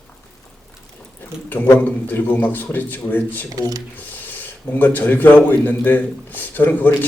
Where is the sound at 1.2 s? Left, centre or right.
Left.